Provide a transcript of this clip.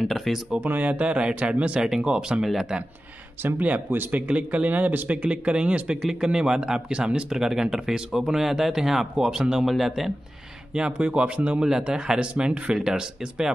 Interface open हो जाता है। राइट साइड में सेटिंग का ऑप्शन मिल जाता है। सिंपली आपको इस पर क्लिक कर लेना है। जब इस पर क्लिक करेंगे, इस पर क्लिक करने के बाद आपके सामने इस प्रकार का इंटरफेस ओपन हो जाता है। तो यहाँ आपको ऑप्शन दो मिल जाते हैं। यहाँ आपको एक ऑप्शन दो मिल जाता है हैरेसमेंट फिल्टर्स। इस पर।